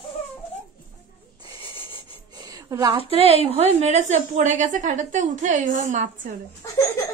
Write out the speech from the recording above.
রাত্রে এইভাবে মেরেছে, পড়ে গেছে খাটাতে, উঠে এইভাবে মারছে ওরে।